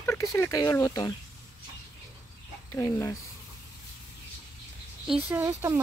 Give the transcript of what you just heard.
¿Por qué se le cayó el botón? Trae más. Hice esta.